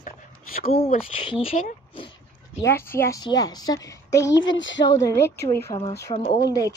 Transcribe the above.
School was cheating? Yes, yes, yes. They even stole the victory from us from all their